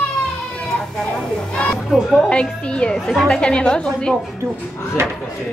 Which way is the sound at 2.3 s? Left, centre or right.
Centre.